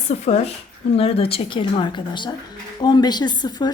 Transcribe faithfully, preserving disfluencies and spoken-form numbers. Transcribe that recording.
sıfır. Bunları da çekelim arkadaşlar. on beşe sıfır.